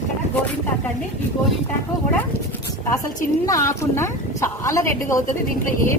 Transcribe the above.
ఇక్కడ గోరింటాకు అండి. ఈ గోరింటాకు కూడా అసలు చిన్న ఆకున్నా చాలా రెడ్గా అవుతుంది. దీంట్లో ఏ